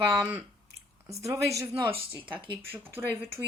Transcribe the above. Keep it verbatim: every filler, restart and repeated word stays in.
Wam zdrowej żywności, takiej, przy której wyczujecie.